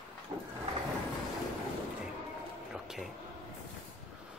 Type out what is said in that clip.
네, 이렇게.